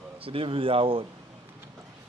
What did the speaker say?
She didn't give you award.